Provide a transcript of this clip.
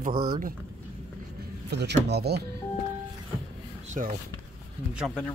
Heard for the trim level. So, jump in it.